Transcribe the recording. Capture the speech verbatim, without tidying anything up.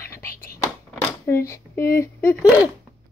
P T.